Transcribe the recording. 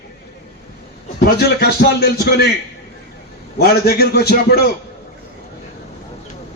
ప్రజల కష్టాలు తెలుసుకొని వాళ్ళ దగ్గరికి వచ్చినప్పుడు.